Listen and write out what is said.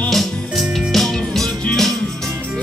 It's gonna flood you.